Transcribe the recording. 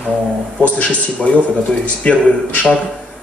Но после шести боев, это то есть первый шаг.